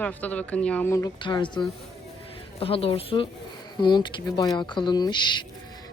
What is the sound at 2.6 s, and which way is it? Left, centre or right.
Speech, centre.